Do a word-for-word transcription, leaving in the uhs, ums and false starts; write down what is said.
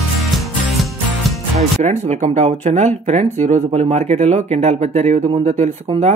Hi friends, welcome to our channel. Friends, ఈరోజు పలు మార్కెట్లలో కింటాల్ పత్తి ధర ఏ విధంగా ఉందో తెలుసుకుందాం.